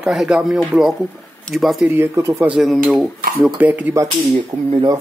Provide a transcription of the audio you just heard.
Carregar meu bloco de bateria que eu estou fazendo, meu pack de bateria, como melhor.